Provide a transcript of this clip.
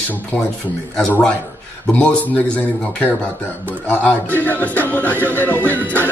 Some points for me as a writer. But most niggas ain't even gonna care about that, but I do. You never stumbled on your little wind tunnel.